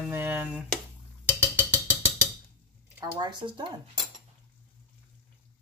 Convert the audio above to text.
And then our rice is done.